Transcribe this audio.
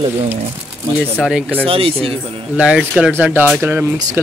लगे हुए हैं। ये सारे कलर, सारे इसी के colour, light colours हैं, dark colour, mix.